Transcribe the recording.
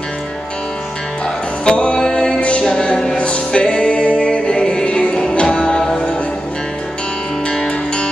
Our fortunes fading now.